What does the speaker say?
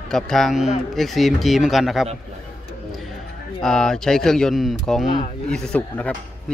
กับทาง XCMG เหมือนกันนะครับ ใช้เครื่องยนต์ของ Isuzu นะครับ